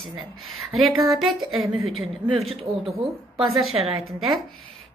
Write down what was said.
Sizinlə. Rəqabət mühitinin mövcud olduğu bazar şəraitində.